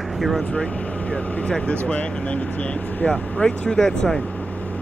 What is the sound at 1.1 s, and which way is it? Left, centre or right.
Speech, left.